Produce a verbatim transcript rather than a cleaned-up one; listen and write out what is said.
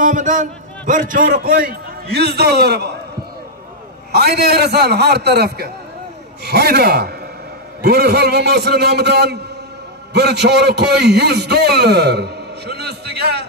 Nomidan bir chori qo'y yuz dollari bor. Haydayverasan har tarafga. Hayda. Bo'rixol momosini nomidan bir chori qo'y yuz dollar. Shuni ustiga.